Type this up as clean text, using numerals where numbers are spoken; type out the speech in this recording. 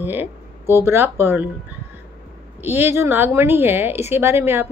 हैं cobra Perl. ये जो नागमणि है इसके बारे में आप।